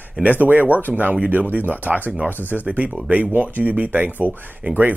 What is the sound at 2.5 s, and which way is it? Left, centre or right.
Speech, right.